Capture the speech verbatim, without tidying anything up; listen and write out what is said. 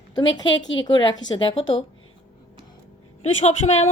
তুমি খেয়ে কী করে রাখিছো দেখো তো। তুমি সবসময় এমন।